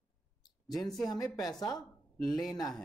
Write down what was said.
जिनसे हमें पैसा लेना है।